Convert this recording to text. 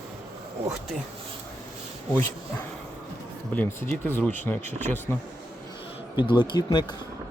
Ух ти. Ой. Блін, сидіти зручно, якщо чесно. Підлокітник.